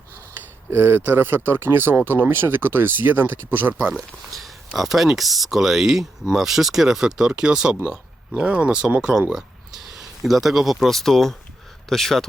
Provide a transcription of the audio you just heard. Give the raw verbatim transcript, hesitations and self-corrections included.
Te reflektorki nie są autonomiczne, tylko to jest jeden taki poszarpany. A Fenix z kolei ma wszystkie reflektorki osobno. Nie? One są okrągłe. I dlatego po prostu te światło